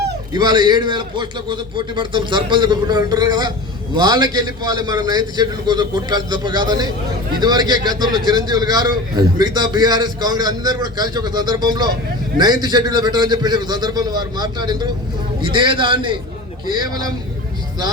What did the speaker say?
ఇవాళ 7,000 పోస్టుల కోసం పోటీ పడతాం, సర్పంచ్ అంటున్నారు కదా, వాళ్ళకి వెళ్ళిపోవాలి మన 9th schedule కోసం కొట్లాడితే తప్ప కాదని ఇదివరకే గతంలో చిరంజీవులు గారు, మిగతా బీఆర్ఎస్, కాంగ్రెస్ అందరూ కూడా కలిసి ఒక సందర్భంలో 9th షెడ్యూల్లో పెట్టాలని చెప్పేసి ఒక సందర్భంలో వారు మాట్లాడినారు. ఇదే దాన్ని కేవలం.